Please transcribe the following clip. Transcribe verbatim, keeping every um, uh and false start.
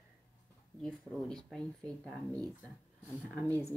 De flores para enfeitar a mesa. A, a mesinha.